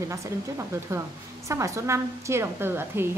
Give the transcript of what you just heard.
Thì nó sẽ đứng trước động từ thường. Sang bài số 5, chia động từ ở thì.